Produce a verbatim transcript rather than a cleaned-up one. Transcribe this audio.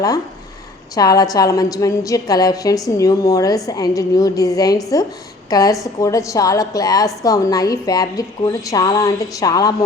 చాలా చాలా మంచి మంచి collections, new models and new designs. Colours కూడా చాలా క్లాస్గా ఉన్నాయి. ఫ్యాబ్రిక్ కూడా చాలా అంటే చాలా.